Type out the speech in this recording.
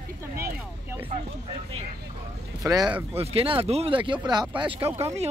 Aqui também, ó, que é os últimos de pé. Eu falei, eu fiquei na dúvida aqui, eu falei, rapaz, acho que é o caminhão.